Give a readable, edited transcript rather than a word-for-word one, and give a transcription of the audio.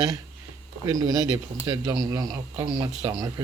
เพื่อนดูนะ เดี๋ยวผมจะลองเอากล้องมาส่องให้เพื่อน